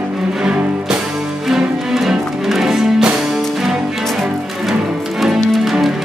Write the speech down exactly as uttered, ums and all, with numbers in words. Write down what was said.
(no speech)